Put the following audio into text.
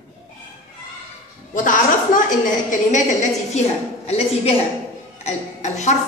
وتعرفنا أن الكلمات التي بها الحرف.